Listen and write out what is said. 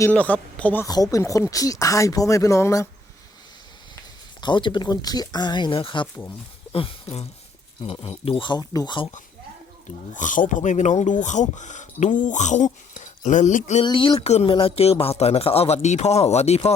กินหรอกครับ เพราะว่าเขาเป็นคนขี้อายพ่อแม่พี่น้องนะ เขาจะเป็นคนขี้อายนะครับผม ดูเขาดูเขา ดูเขาพ่อแม่พี่น้องดูเขา ดูเขา ละลิกละลีเหลือเกินเวลาเจอบ่าวต่อยนะครับเอาหวัดดีพ่อหวัดดีพ่อ